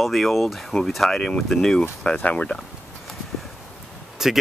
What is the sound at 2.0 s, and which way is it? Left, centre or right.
Speech, left.